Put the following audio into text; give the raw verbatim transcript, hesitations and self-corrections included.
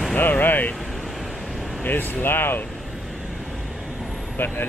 All right, it's loud, but at